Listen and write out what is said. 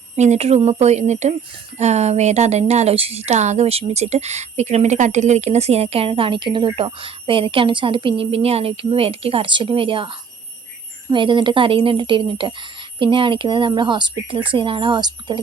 എന്നിട്ട് റൂമിൽ പോയി എന്നിട്ട് വേദ അതന്നെ ആലോചിച്ചിട്ട് ആകെ വിഷമിച്ചിട്ട് വിക്രമിന്റെ കട്ടിലിരിക്കുന്ന സീനൊക്കെയാണ് കാണിക്കുന്നത് കേട്ടോ. വേദയ്ക്കാണെന്ന് വെച്ചാൽ അത് പിന്നെയും പിന്നെയും ആലോചിക്കുമ്പോൾ വേദയ്ക്ക് കരച്ചിൽ വരിക. വേദ എന്നിട്ട് കരയുന്നുണ്ടിട്ട് ഇരുന്നിട്ട്. പിന്നെ കാണിക്കുന്നത് നമ്മുടെ ഹോസ്പിറ്റൽ സീനാണ്. ഹോസ്പിറ്റലിൽ.